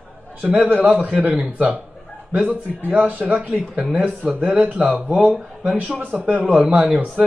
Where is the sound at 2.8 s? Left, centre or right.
Right; by 5.8 s centre.